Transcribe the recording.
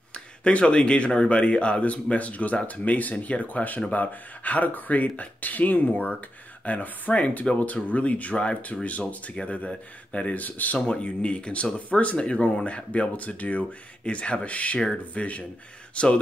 Thanks for all the engagement, everybody. This message goes out to Mason. He had a question about how to create a teamwork and a frame to be able to really drive to results together that is somewhat unique. And so the first thing that you're going to want to be able to do is have a shared vision. So